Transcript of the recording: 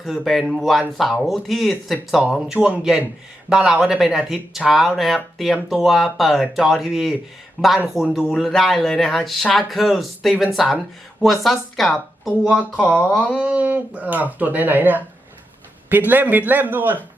คือเป็นวันเสาร์ที่ 12 ช่วงเย็น บ้านเราก็จะเป็นอาทิตย์เช้านะครับ เตรียมตัวเปิดจอทีวี บ้านคุณดูได้เลยนะฮะชาเคิลสตีเวนสัน versus กับตัวของ จดไหนๆเนี่ย ผิดเล่มผิดเล่มทุกคน